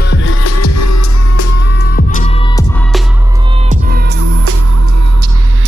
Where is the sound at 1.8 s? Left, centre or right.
Left.